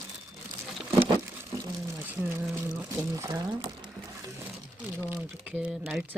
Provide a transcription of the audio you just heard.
맛있는 오미자. 이거 이렇게 날짜.